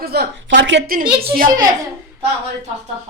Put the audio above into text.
10. Fark ettiniz mi? Hiç Siyah beyaz. üşümedim. Tamam hadi tak tak.